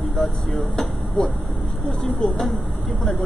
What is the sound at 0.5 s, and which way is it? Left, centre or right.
Speech, centre.